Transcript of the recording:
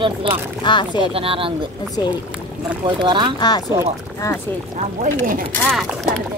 எடுத்துக்கலாம். ஆ சரி. நேரம் வந்து. சரி. அப்புறம் போயிட்டு வரேன். ஆ சரி. ஆ சரி. நான் போய். ஆ.